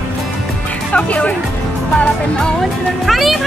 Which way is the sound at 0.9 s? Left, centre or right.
Left.